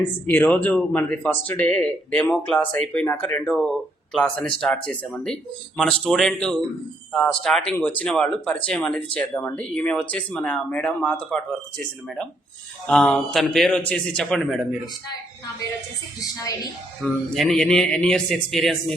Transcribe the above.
ఈరోజు మనది first day demo class అయిపోయినాక రెండో క్లాస్ అని స్టార్ట్ చేసామండి. మన స్టూడెంట్ స్టార్టింగ్ వచ్చిన వాళ్ళు పరిచయం అనేది చేద్దామండి. ఈమె వచ్చేసి మన మేడం, మాతో పాటు వర్క్ చేసిన మేడం. తన పేరు వచ్చేసి చెప్పండి మేడం మీరు. నా పేరు వచ్చేసి కృష్ణవేణి. ఎన్ని ఇయర్స్ ఎక్స్పీరియన్స్?